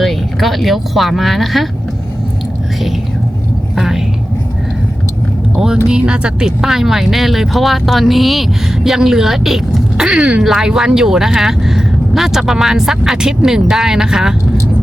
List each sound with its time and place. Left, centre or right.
0.0 s speech: centre
3.8 s speech: centre
5.5 s speech: centre